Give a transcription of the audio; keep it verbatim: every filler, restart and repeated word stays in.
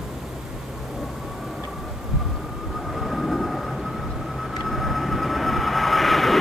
(no speech)